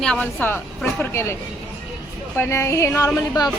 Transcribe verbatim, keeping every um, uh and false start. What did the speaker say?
आम्हाला प्रेफर केले, पण हे नॉर्मली.